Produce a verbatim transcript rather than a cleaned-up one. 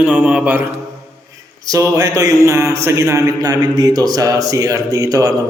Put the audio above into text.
Ano mga par. So ito yung uh, sa ginamit namin dito sa C R dito ano.